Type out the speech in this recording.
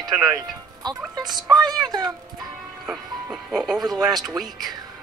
Tonight. I'll inspire them. Over the last week.